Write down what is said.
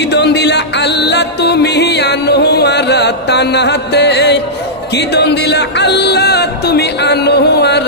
দন দিলা আল্লাহ তুমি আনোয়ারা তানাতে, কি দন দিলা আল্লাহ তুমি আনোয়ারা।